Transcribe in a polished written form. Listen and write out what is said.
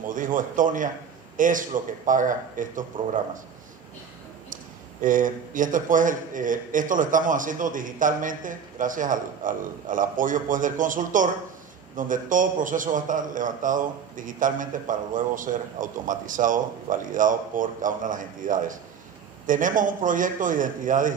Dijo Estonia, es lo que paga estos programas. Y esto, pues, esto lo estamos haciendo digitalmente gracias al apoyo, pues, del consultor, donde todo proceso va a estar levantado digitalmente para luego ser automatizado y validado por cada una de las entidades. Tenemos un proyecto de identidad digital.